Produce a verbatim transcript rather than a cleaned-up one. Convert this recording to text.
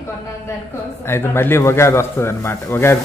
కొన్నాను దానికోసం. అయితే మళ్ళీ ఉగాది వస్తుంది అనమాట. ఉగాది.